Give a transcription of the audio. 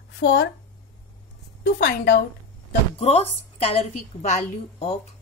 For to find out the gross calorific value of